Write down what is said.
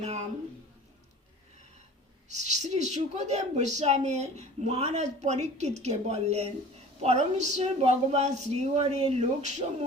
নাম। শ্রী শুকদেব গোস্বামী মহারাজ পরীক্ষিতকে বললেন, পরমেশ্বর ভগবান শ্রীহরির লোকসমূহ।